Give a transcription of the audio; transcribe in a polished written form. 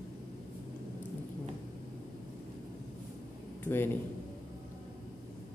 20.